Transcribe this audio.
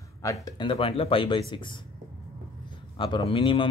At எந்த பாயிண்டில்? By by 6. அப்புறம் மினிமம்.